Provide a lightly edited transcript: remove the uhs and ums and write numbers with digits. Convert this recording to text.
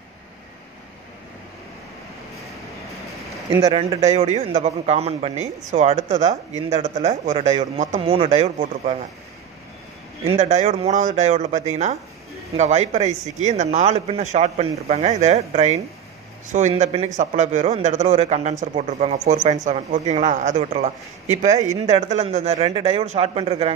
இந்த ரெண்டு டயோடையும் இந்த பக்கம் காமன் பண்ணி, ஸோ அடுத்ததாக இந்த இடத்துல ஒரு டயோடு, மொத்தம் 3 டயோடு போட்டிருப்பாங்க. இந்த டயோடு மூணாவது டயோடில் பார்த்தீங்கன்னா இங்கே வைப்பர் ஐசிக்கு இந்த 4 பின்னை ஷார்ட் பண்ணிட்டுருப்பாங்க. இதை ட்ரைன். ஸோ இந்த பின்னுக்கு சப்ளை போயிடும். இந்த இடத்துல ஒரு கண்டென்சர் போட்டிருப்பாங்க 4.7. ஓகேங்களா, அது விட்டுறலாம். இப்போ இந்த இடத்துல இந்த ரெண்டு டயோடு ஷார்ட் பண்ணிருக்கிறாங்க.